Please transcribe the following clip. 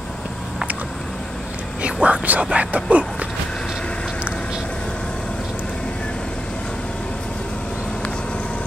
He works up at the booth.